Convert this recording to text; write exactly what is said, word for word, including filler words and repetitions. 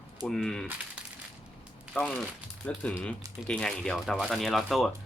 คุณ ต้องนึกถึงกางเกงในอย่างเดียว แต่ว่าตอนนี้ลอตโต้